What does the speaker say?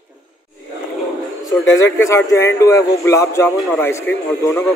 सो desert के साथ जो एंड हुआ है वो गुलाब जामुन और आइसक्रीम, और दोनों का।